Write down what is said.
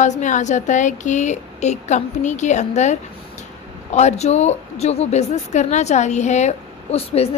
में आ जाता है कि एक कंपनी के अंदर और जो वो बिज़नेस करना चाह रही है, उस बिज़नेस।